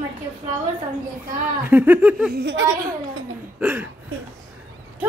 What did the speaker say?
Flower समझेगा।